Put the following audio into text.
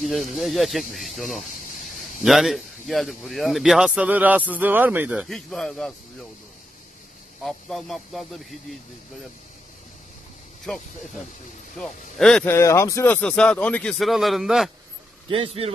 Gidelim, ecel çekmiş işte onu. Yani geldik buraya. Bir hastalığı, rahatsızlığı var mıydı? Hiçbir rahatsızlığı yoktu. Aptal maptal da bir şey değildi. Böyle çok efendim, çok. Evet, Hamsilos'ta saat 12 sıralarında genç bir